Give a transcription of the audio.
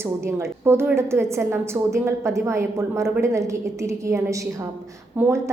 ചോദ്യങ്ങൾ. പൊതു ഇടത്ത് വെച്ചെല്ലാം ചോദ്യങ്ങൾ പതിവായപ്പോൾ മറുപടി നൽകി എത്തിയിരിക്കുകയാണ് ഷിഹാബ്. മോൾ.